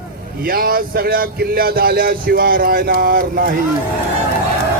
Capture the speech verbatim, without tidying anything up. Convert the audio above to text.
या सगळ्या किल्ल्यात आल्याशिवाय राहणार नाही.